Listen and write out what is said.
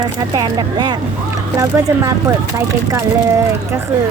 นะคะ แต่อันดับแรก เราก็จะมาเปิดไฟกันก่อนเลยก็คือ